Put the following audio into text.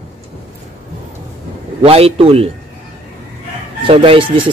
Y-tool. So guys, this is